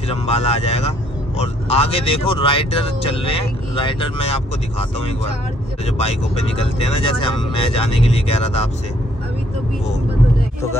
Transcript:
फिर अम्बाला आ जाएगा। और आगे देखो राइडर चल रहे हैं, राइडर मैं आपको दिखाता हूँ एक बार, जो बाइकों पे निकलते हैं ना, जैसे मैं जाने के लिए कह रहा था आपसे अभी तो वो। तो।